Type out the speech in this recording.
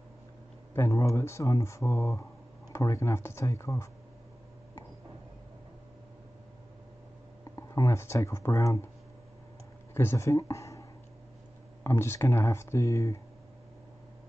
Ben Roberts on for, I'm probably going to have to take off. I'm going to have to take off Brown because I think I'm just going to have to.